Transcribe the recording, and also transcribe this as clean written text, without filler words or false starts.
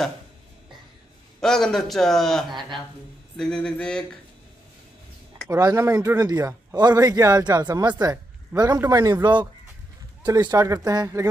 ओ गंदा बच्चा, देख देख देख देख। और आज ना मैं इंटरव्यू नहीं दिया। और भाई क्या हाल चाल, सब मस्त है। Welcome to my new vlog. चलिए स्टार्ट करते हैं। लेकिन।